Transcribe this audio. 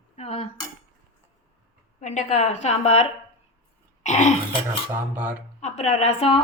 வெண்டைக்காய் சாம்பார். வெண்டைக்காய் சாம்பார். அப்புறம் ரசம்.